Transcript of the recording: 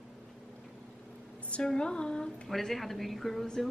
Ciroc. What is it? How the beauty gurus do?